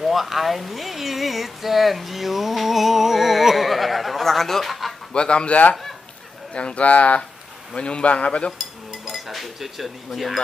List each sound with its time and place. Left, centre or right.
0.0 s speech: centre
4.6 s a sound: centre
5.1 s a man's voice: left
7.7 s a man's voice: left
8.5 s speech: centre